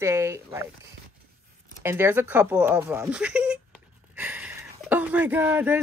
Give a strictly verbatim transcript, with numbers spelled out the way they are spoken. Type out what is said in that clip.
Like, and there's a couple of them. Oh my God, that's